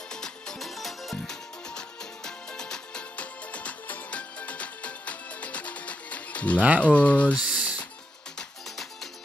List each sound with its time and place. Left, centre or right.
0.1 s music: centre
6.8 s speech: centre
7.3 s a sound: centre
8.4 s music: centre